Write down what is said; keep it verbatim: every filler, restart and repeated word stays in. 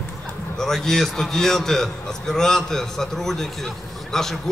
Дорогие студенты, аспиранты, сотрудники, наши.